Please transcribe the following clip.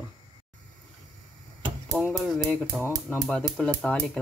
பொங்கல் வேகட்டும், நம்ம அதுக்குள்ளே தாளிக்கலாம்.